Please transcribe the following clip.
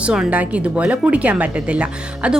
ഉണ്ടാക്കി ഇതുപോലെ കുടിക്കാൻ പറ്റത്തില്ല. അത്.